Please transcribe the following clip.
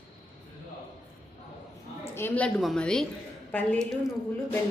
ఏం లడ్డు మమ్మ అది? పల్లీలు, నువ్వులు, బెల్లం.